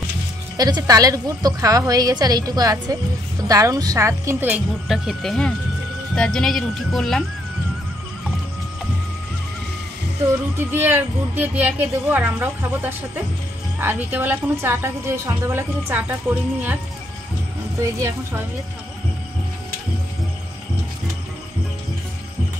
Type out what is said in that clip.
এটা হচ্ছে তালের গুড়, তো খাওয়া হয়ে গেছে আর এইটুকু আছে। তো দারুণ স্বাদ কিন্তু এই গুড়টা খেতে, হ্যাঁ। তার জন্য এই যে রুটি করলাম, তো রুটি দিয়ে আর গুড় দিয়ে দিয়াকে দেবো, আর আমরাও খাবো তার সাথে। আর বিকেলবেলা কোনো চাটা কিছু, সন্ধ্যাবেলা কিছু চাটা করিনি আর, তো এই যে এখন সবাই মিলে খাবো।